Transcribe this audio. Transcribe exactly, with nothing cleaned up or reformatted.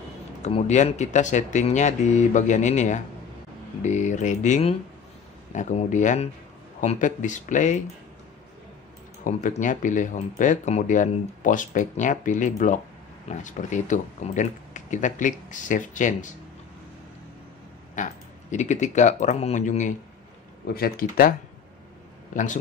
Kemudian kita settingnya di bagian ini ya, di reading. Nah, kemudian homepage display, homepage-nya pilih homepage, kemudian postpage-nya pilih blog. Nah, seperti itu. Kemudian kita klik save change. Nah, jadi ketika orang mengunjungi website kita, langsung